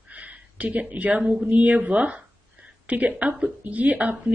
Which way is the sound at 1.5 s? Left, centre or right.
Right.